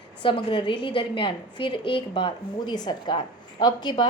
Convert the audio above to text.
સમગ્ર રેલી દરમિયાન "ફિર એક બાર મોદી સરકાર, અબ કી બાર."